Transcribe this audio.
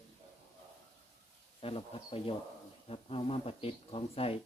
สารพัดประโยชน์นะครับ เฮามาประดิษฐ์ของใช้